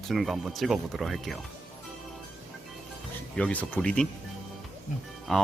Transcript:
주는 거 한번 찍어보도록 할게요. 여기서 breeding? 응. 아.